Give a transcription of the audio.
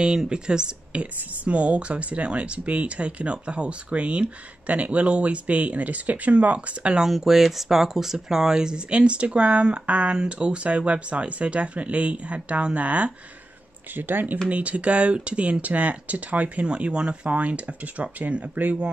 Because it's small, because obviously I don't want it to be taking up the whole screen, then it will always be in the description box along with Sparkle Supplies' Instagram and also website, so definitely head down there. You don't even need to go to the internet to type in what you want to find. I've just dropped in a blue one.